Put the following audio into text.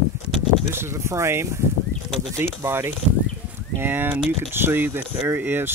This is the frame for the deep body, and you can see that there is